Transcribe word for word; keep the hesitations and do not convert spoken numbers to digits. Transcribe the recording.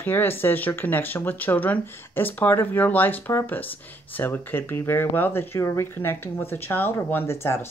Here it says your connection with children is part of your life's purpose. So it could be very well that you are reconnecting with a child or one that's out of